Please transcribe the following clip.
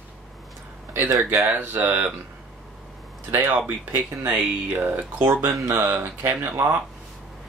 Hey there guys, today I'll be picking a Corbin cabinet lock.